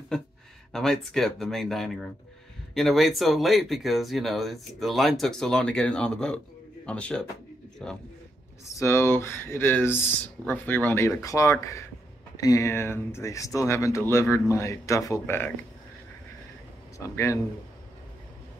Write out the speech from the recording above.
I might skip the main dining room. You know, wait so late because, you know, the line took so long to get in on the boat, on the ship. So it is roughly around 8 o'clock, and they still haven't delivered my duffel bag. So I'm getting